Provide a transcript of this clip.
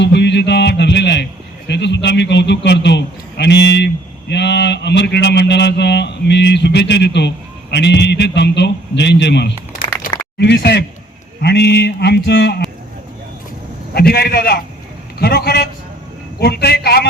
उपविजेता ठरलेला आहे, त्याचं सुद्धा मी कौतुक करतो आणि या अमर क्रीडा मंडळाचा मी शुभेच्छा देतो आणि इथे थांबतो. जय हिंद, जय महाराष्ट्र. दळवी साहेब आणि आमचं अधिकारी दादा, खरोखरच कोणतंही काम.